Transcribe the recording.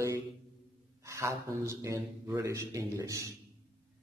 Happens in British English.